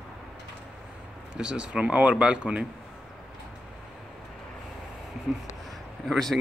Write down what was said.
This is from our balcony. Everything.